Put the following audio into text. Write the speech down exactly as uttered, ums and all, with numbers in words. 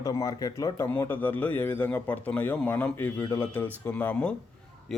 మార్కెట్లో టమోటా ధరలు ఏ విధంగా పడుతున్నాయో మనం ఈ వీడియోలో తెలుసుకుందాము.